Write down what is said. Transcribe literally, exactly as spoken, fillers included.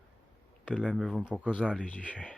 Tyle my wam pokazali dzisiaj.